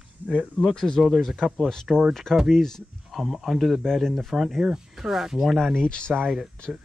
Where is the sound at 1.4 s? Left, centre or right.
Centre.